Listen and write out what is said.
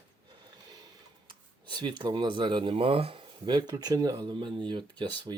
Світла в нас зараз нема, виключене, але в мене є таке своє.